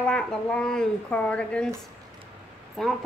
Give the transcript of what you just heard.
I like the long cardigans. I don't